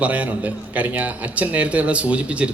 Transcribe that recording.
പറയാനുണ്ട്. കാര്യം ഞാൻ അച്ഛൻ നേരത്തെ ഇവിടെ സൂചിപ്പിച്ചിരുന്നു.